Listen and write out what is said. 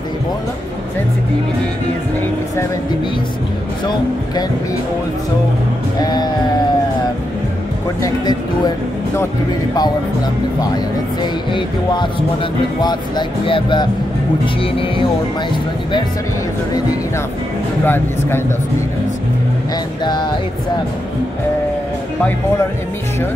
Stable. Sensitivity is 87 dBs, so can be also connected to a not really powerful amplifier. Let's say 80 watts, 100 watts, like we have Puccini or Maestro Anniversary, is already enough to drive this kind of speakers. And it's a bipolar emission.